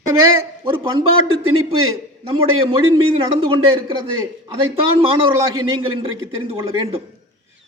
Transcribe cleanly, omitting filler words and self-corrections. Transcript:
எனவே ஒரு பண்பாட்டு திணிப்பு நம்முடைய மொழியின் மீது நடந்து கொண்டே இருக்கிறது. அதைத்தான் மாணவர்களாகிய நீங்கள் இன்றைக்கு தெரிந்து கொள்ள வேண்டும்.